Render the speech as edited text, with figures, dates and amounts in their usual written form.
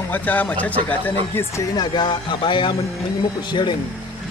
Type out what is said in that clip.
Wata mace ce ga ta nan, gis ce. Ina ga a baya mun yi muku shirin.